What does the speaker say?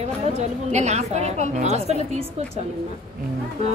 జలుబు నేను హాస్పిటల్ తీసుకొచ్చాను నిన్న.